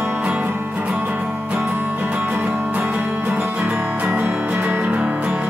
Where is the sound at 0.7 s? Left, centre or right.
Right.